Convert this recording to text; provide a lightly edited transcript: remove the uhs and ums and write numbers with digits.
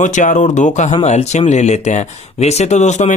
4 और 2 का हम एलसीएम ले लेते हैं। वैसे तो दोस्तों मैंने